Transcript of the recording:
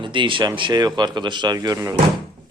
Değişen bir şey yok arkadaşlar görünürde.